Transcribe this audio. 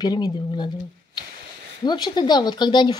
Пирамиды выглядывают. Ну, вообще-то, да, вот когда они в